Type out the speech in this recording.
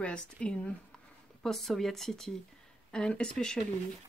In post-Soviet city, and especially